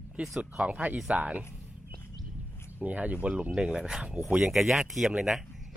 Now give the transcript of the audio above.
ที่สุดของภาคอีสาน นี่ฮะอยู่บนหลุมหนึ่งแล้วนะครับโอ้โหยังกระหญ้าเทียมเลยนะ